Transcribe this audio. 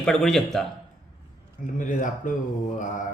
ఇప్పటి కూడా చెప్తా. అంటే మీరు ఇది అప్పుడు.